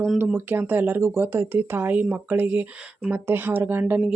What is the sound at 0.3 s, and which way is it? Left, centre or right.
Speech, right.